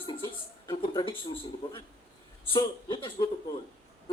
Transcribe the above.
Inconsistencies and contradictions in the Quran. So, let us go to Paul.